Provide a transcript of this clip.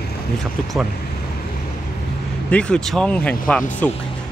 นี่ครับทุกคน นี่คือช่องแห่งความสุข